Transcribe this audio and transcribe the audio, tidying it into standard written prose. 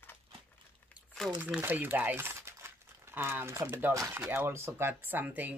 Frozen for you guys from the Dollar Tree. I also got something.